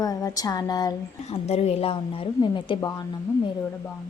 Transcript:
Our channel. అందరూ ఎలా ఉన్నారు? మేమైతే బాగున్నాము, మీరు కూడా బాగున్నారు.